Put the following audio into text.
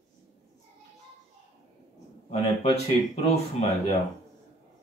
અને પછી પ્રૂફમાં જાઓ.